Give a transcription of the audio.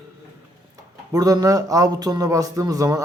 Buradan da A butonuna bastığımız zaman.